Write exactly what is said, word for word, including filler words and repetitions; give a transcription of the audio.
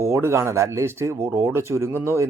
Board കാണൽ, at least road ചുരുങ്ങുന്നു.